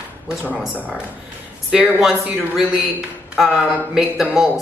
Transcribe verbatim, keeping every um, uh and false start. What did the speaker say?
What's wrong with Sahara? Spirit wants you to really um, make the most.